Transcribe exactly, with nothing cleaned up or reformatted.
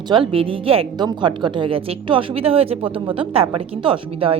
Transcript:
জল বেরিয়ে গিয়ে একদম খটখটে হয়ে গেছে। একটু অসুবিধা হয়েছে প্রথম প্রথম, তারপরে কিন্তু অসুবিধা হয়।